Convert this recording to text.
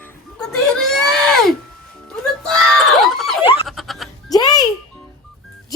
Kadiri eh! Ano to? Jay!